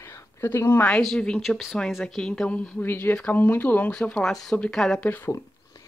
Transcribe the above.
Porque eu tenho mais de 20 opções aqui, então o vídeo ia ficar muito longo se eu falasse sobre cada perfume.